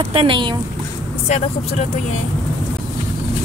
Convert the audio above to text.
लगता नहीं हूँ, इससे ज़्यादा खूबसूरत तो ये है।